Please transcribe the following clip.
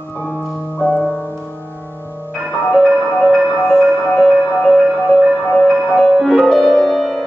(no speech)